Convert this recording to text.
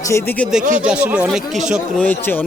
সেইদিকে দেখি যে আসলে অনেক কৃষক রয়েছে।